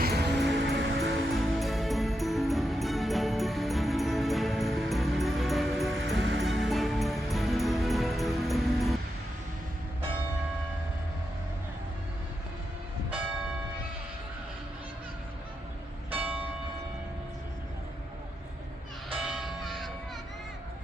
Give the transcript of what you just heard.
(no speech)